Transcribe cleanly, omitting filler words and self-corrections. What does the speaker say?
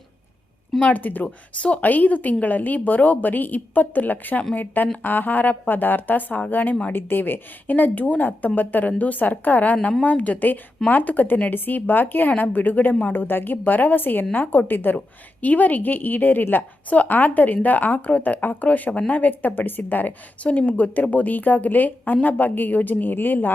ಮಾಡ್ತಿದ್ರು. ಸೊ 5 ತಿಂಗಳಲ್ಲಿ ಬರೋಬ್ಬರಿ 20 ಲಕ್ಷ ಟನ್ ಆಹಾರ ಪದಾರ್ಥ ಸಾಗಣೆ ಮಾಡಿದ್ದೇವೆ. ಇನ್ನು ಜೂನ್ 19ರಂದು ಸರ್ಕಾರ ನಮ್ಮ ಜೊತೆ ಮಾತುಕತೆ ನಡೆಸಿ ಬಾಕಿ ಹಣ ಬಿಡುಗಡೆ ಮಾಡುವುದಾಗಿ ಭರವಸೆಯನ್ನ ಕೊಟ್ಟಿದ್ದರು. ಇವರಿಗೆ ಈಡೇರಿಲ್ಲ. ಸೊ ಆದ್ದರಿಂದ ಆಕ್ರೋಶವನ್ನು ವ್ಯಕ್ತಪಡಿಸಿದ್ದಾರೆ. ಸೊ ನಿಮ್ಗೆ ಗೊತ್ತಿರ್ಬೋದು, ಈಗಾಗಲೇ ಅನ್ನಭಾಗ್ಯ ಯೋಜನೆಯಲ್ಲಿ.